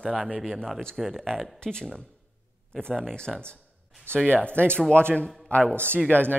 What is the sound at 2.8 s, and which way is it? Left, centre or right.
Speech, left.